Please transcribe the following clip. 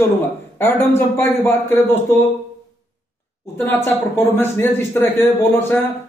बोलूंगा। Adam Zampa की बात करें दोस्तों, उतना अच्छा परफॉर्मेंस नहीं है जिस तरह के बॉलर्स हैं।